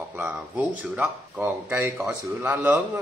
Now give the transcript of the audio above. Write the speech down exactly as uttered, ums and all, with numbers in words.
Hoặc là vú sữa đất. Còn cây cỏ sữa lá lớn.